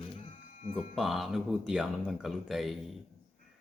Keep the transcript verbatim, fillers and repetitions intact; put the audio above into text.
గొప్ప అనుభూతి, ఆనందం కలుగుతాయి.